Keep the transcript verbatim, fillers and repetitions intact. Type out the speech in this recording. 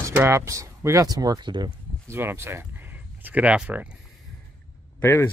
Straps. We got some work to do, is what I'm saying. Let's get after it. Bailey's